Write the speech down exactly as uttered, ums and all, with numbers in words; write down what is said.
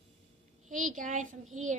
Hey guys, I'm here.